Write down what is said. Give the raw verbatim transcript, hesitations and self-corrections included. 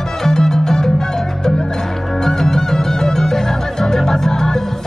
Déjame sobrepasar.